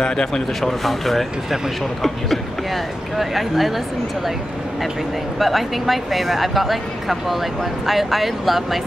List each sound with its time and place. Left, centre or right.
0.0 s speech: centre
0.6 s speech: centre
5.4 s speech: centre